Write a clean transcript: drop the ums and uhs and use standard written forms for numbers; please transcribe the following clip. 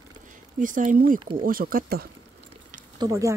วิไซมุยกูโอโซกัตโต ตัวบักอย่าง